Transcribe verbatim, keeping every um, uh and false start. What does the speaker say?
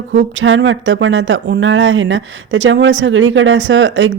खूप छान वाटतं, पण आता उन्हाळा आहे ना, त्याच्यामुळे सगळीकडे असं एक.